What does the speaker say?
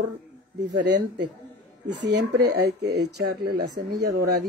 diferente. Y siempre hay que echarle la semilla doradita.